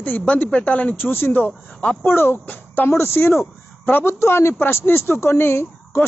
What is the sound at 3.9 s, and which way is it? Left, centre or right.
Speech, left.